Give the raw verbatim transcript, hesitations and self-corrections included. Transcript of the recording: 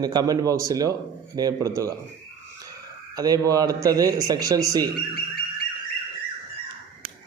Comment ബോക്സിലോ രേഖപ്പെടുത്തുക. അതേപോലെ അടുത്തത് സെക്ഷൻ സി.